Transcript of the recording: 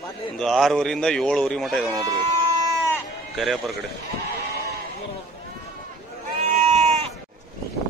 ಒಂದು 6:30ರಿಂದ 7:30 ಮಟ ಇದಾವೆ ನೋಡ್ರಿ ಕರಿಯಪ್ಪರ ಕಡೆ.